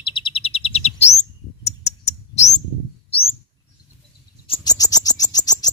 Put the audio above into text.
(no speech)